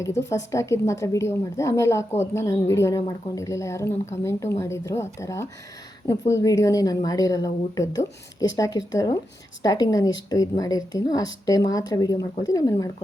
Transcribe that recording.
ಆಗಿದ್ದು. ಫಸ್ಟ್ ಹಾಕಿದ್ದು ಮಾತ್ರ ವೀಡಿಯೋ ಮಾಡಿದೆ, ಆಮೇಲೆ ಹಾಕೋದನ್ನ ನಾನು ವೀಡಿಯೋನೇ ಮಾಡ್ಕೊಂಡಿರಲಿಲ್ಲ. ಯಾರೋ ನನ್ನ ಕಮೆಂಟು ಮಾಡಿದರು ಆ ಥರ, ಫುಲ್ ವೀಡಿಯೋನೇ ನಾನು ಮಾಡಿರಲ್ಲ ಊಟದ್ದು. ಎಷ್ಟು ಹಾಕಿರ್ತಾರೋ ಸ್ಟಾರ್ಟಿಂಗ್ ನಾನು ಎಷ್ಟು ಇದು ಮಾಡಿರ್ತೀನೋ ಅಷ್ಟೇ ಮಾತ್ರ ವೀಡಿಯೋ ಮಾಡ್ಕೊಳ್ತೀನಿ, ಆಮೇಲೆ.